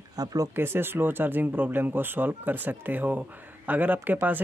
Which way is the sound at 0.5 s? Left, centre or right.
Right.